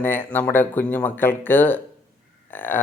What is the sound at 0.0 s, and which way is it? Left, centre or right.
Speech, left.